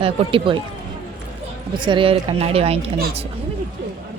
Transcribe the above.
പൊട്ടിപ്പോയി. അപ്പോൾ ചെറിയൊരു കണ്ണാടി വാങ്ങിക്കാമെന്ന് വെച്ചു.